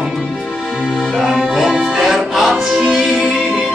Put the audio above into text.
Dann kommt der Abschied.